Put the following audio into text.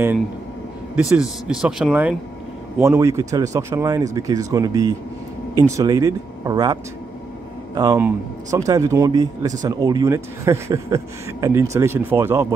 And this is the suction line. One way you could tell the suction line is because it's going to be insulated or wrapped. Sometimes it won't be, unless it's an old unit and the insulation falls off.